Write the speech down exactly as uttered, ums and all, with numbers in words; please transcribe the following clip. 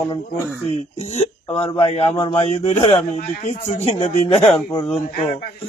পালন করছি। আমার ভাই, আমার মাইয়ে দুইটারে আমি কিচ্ছু কিনে দিই না এখন পর্যন্ত।